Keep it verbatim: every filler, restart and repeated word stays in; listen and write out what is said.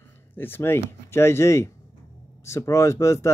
It's me, J G. Surprise birthday.